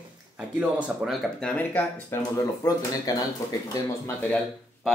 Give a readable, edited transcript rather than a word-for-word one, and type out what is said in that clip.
Aquí lo vamos a poner al Capitán América. Esperamos verlo pronto en el canal porque aquí tenemos material.